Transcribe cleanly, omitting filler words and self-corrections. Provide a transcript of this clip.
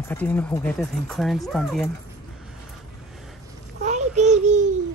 Acá tienen juguetes en clearance también. Hi, baby.